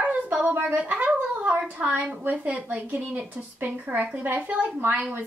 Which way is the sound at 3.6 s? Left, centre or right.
Right.